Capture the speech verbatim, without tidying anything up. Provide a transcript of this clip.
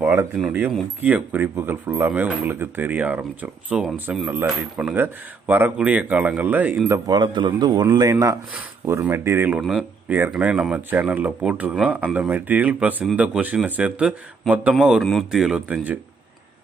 பாடத்தினுடைய முக்கிய குறிப்புகள் ஃபுல்லாமே உங்களுக்கு தெரிய ஆரம்பிச்சிடும். So once time நல்லா ரீட் பண்ணுங்கள். வரக்கூடிய காலங்களில் இந்த பாடத்துலேருந்து ஒன்லைனாக ஒரு மெட்டீரியல் ஒன்று ஏற்கனவே நம்ம சேனலில் போட்டிருக்கிறோம். அந்த மெட்டீரியல் ப்ளஸ் இந்த கொஷினை சேர்த்து மொத்தமாக ஒரு நூற்றி எழுபத்தஞ்சு.